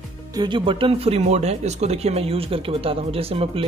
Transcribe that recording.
तो ये जो button free mode है इसको देखिए मैं यूज करके बताता हूँ। जैसे मैं प्ले